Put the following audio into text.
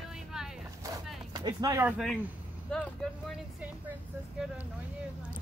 Stealing my thing. It's not your thing. The Good Morning San Francisco to annoy you is my.